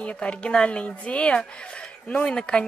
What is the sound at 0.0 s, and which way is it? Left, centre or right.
A woman's voice, left.